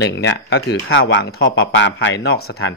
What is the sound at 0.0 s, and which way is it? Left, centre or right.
Speech, left.